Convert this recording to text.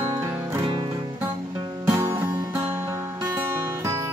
(no speech)